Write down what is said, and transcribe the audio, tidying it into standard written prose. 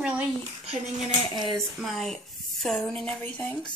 Really putting in it is my phone and everything.